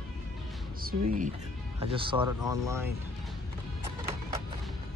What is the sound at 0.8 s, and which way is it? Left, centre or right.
Speech, right.